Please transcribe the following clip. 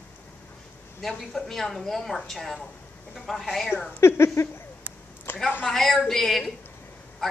They'll be putting me on the Walmart channel. Look at my hair. I got my hair did. I